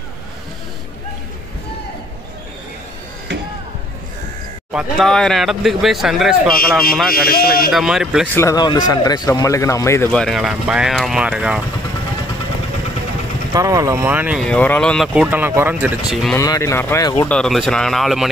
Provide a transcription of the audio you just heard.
10,000 இடத்துக்கு போய் சன்ரைஸ் பார்க்கலாம்னா கடைசியில் இந்த மாதிரி பிளேஸில் தான் வந்து சன்ரைஸ் நம்மளுக்குன்னு அமையுது பாருங்களேன். பயங்கரமாக இருக்கா? பரவாயில்ல, மார்னிங் ஓரளவு இந்த கூட்டம்லாம் குறைஞ்சிருச்சு. முன்னாடி நிறைய கூட்டம் இருந்துச்சு. நாங்கள் 4 மணி.